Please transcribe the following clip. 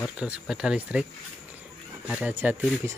Order sepeda listrik area Jatim bisa.